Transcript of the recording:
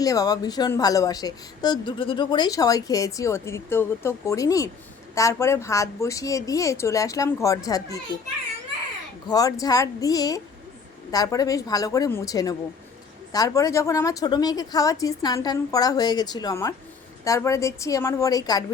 বাবা ভীষণ ভালোবাসে। তো দুটো দুটো করেই সবাই খেয়েছি, অতিরিক্ত তো করিনি। তারপরে ভাত বসিয়ে দিয়ে চলে আসলাম ঘর ঝাড় দিতে। ঘর ঝাড় দিয়ে তারপরে বেশ ভালো করে মুছে নেব। তারপরে যখন আমার ছোটো মেয়েকে খাওয়াচ্ছি, স্নান টান করা হয়ে গেছিলো আমার। তারপরে দেখছি আমার বর এই।